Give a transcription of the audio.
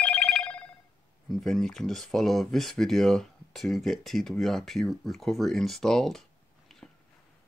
And then you can just follow this video to get TWRP recovery installed.